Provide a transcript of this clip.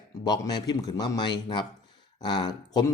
บล็อกแม่พิมพ์ขึ้นมาใหม่นะครับ ผม